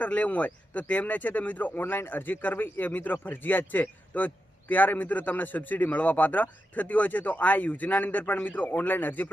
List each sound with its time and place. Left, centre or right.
0.0 s speech: left